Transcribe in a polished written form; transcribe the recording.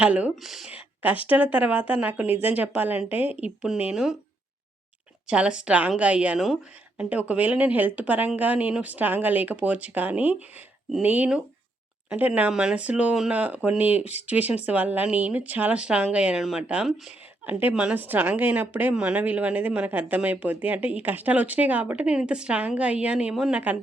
కష్టాలు. కష్టాల తర్వాత నాకు నిజం చెప్పాలంటే ఇప్పుడు నేను చాలా స్ట్రాంగ్గా అయ్యాను. అంటే ఒకవేళ నేను హెల్త్ పరంగా నేను స్ట్రాంగ్గా లేకపోవచ్చు, కానీ నేను అంటే నా మనసులో ఉన్న కొన్ని సిట్యుయేషన్స్ వల్ల నేను చాలా స్ట్రాంగ్ అయ్యాననమాట. అంటే మనం స్ట్రాంగ్ అయినప్పుడే మన విలువ అనేది మనకు అర్థమైపోద్ది. అంటే ఈ కష్టాలు వచ్చినాయి కాబట్టి నేను ఇంత స్ట్రాంగ్గా అయ్యానేమో అని నాకు.